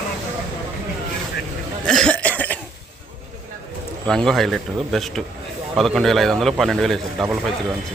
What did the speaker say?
రంగు highlight best. 11,500, 12,000 వేసారు. 55316.